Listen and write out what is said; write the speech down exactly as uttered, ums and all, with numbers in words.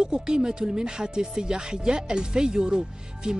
قيمة المنحة السياحية ألفي يورو. فيما.